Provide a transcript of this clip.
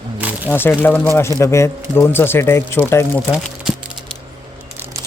या साईडला पण बघा, असे डबे आहेत. दोनचा सेट आहे, एक छोटा एक मोठा.